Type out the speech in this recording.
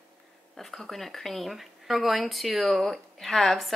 of coconut cream. We're going to have